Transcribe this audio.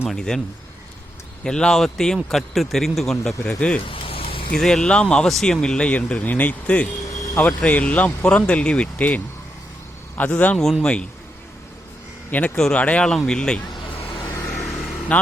மனிதன். எல்லாவற்றையும் கற்று தெரிந்து கொண்ட பிறகு இதையெல்லாம் அவசியம் இல்லை என்று நினைத்து அவற்றையெல்லாம் புறந்தள்ளி விட்டேன். அதுதான் உண்மை. எனக்கு ஒரு அடையாளம் இல்லை. நான்.